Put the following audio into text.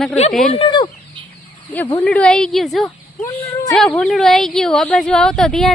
એ ભૂંડડું આવી ગયું. જો જો ભૂંડડું આવી ગયું. આ બાજુ આવતો ધ્યાન.